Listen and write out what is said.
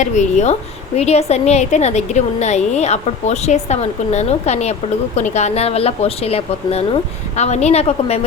Videos అన్నీ అయితే నా దగ్గర ఉన్నాయి. అప్పుడు పోస్ట్ చేస్తాం అనుకున్నాను, కానీ అప్పుడు కొన్ని కారణాల వల్ల పోస్ట్ చేయలేకపోతున్నాను. అవన్నీ నాకు ఒక మెమరీ.